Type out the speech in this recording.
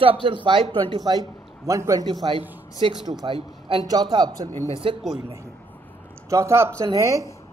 Option 525, 125, 625 and चौथा option इनमें से कोई नहीं। चौथा ऑप्शन है।